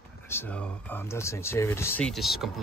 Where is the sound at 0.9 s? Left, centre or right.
Centre.